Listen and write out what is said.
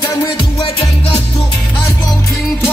Them we do what them got to and won't think.